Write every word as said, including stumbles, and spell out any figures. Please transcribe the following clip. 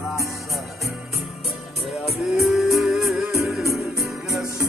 E a.